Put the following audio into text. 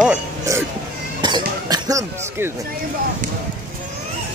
Excuse me.